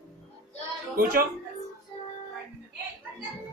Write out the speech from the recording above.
కూర్చో.